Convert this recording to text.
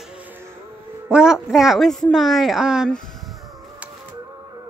Well, that was my